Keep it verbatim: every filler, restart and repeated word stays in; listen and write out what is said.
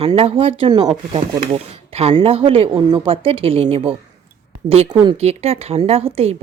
ঠান্ডা হওয়ার জন্য অপেক্ষা করব। ঠান্ডা হলে অন্য পাত্রে ঢেলে নেব। দেখুন, কেকটা ঠান্ডা হতেই।